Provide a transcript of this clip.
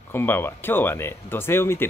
こんばんは。今日はね、土星を見て